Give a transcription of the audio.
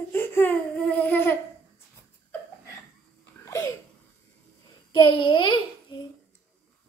Geil.